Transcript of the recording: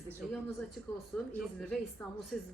Yolunuz açık olsun. İzmir ve İstanbul siz.